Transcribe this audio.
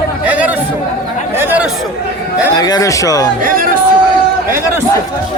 1100, 1100, 1100। 1100, 1100।